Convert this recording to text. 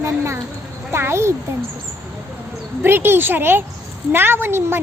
ನನ್ನ ತಾಯಿ ಇದ್ದಂತೆ. ಬ್ರಿಟಿಷರೇ, ನಾವು ನಿಮ್ಮ.